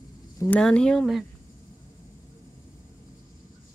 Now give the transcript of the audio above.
Non-human.